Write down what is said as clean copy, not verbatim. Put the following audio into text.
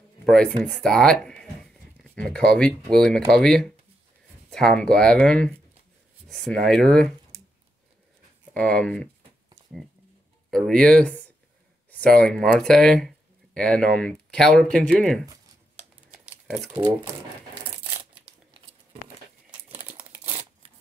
Bryson Stott, McCovey, Willie McCovey, Tom Glavine, Snyder, Arias, Starling Marte, and Cal Ripken Jr. That's cool.